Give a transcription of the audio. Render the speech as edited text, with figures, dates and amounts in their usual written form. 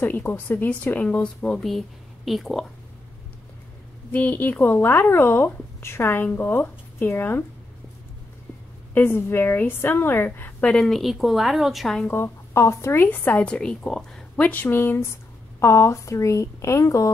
Equal. So these two angles will be equal. The equilateral triangle theorem is very similar, but in the equilateral triangle, all three sides are equal, which means all three angles.